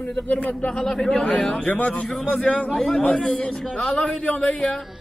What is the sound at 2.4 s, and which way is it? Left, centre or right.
Speech, left.